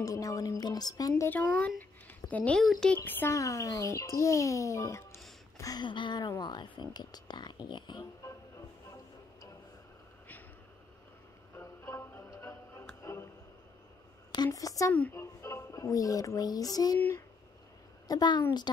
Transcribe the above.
You know what I'm gonna spend it on? The new dig site! Yay! I don't know, I think it's that, yay. And for some weird reason, the bounds